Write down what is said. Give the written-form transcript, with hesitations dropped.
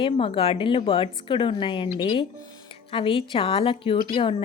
మా గార్డెన్లో బర్డ్స్ కూడా ఉన్నాయండి. అవి చాలా క్యూట్గా ఉన్నాయి.